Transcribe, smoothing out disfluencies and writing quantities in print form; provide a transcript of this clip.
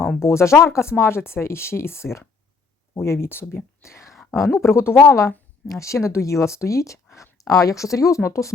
Бо зажарка смажиться і ще і сир. Уявіть собі. Ну, приготувала, ще не доїла, стоїть. А якщо серйозно, то